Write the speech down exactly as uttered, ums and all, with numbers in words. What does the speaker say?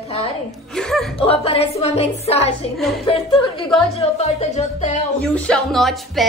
Karen? Ou aparece uma mensagem, não perturbe, igual de uma porta de hotel. You shall not pass.